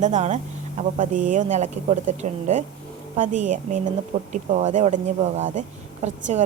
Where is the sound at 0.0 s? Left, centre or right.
Right.